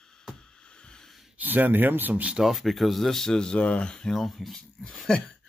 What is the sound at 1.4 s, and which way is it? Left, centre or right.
Speech, right.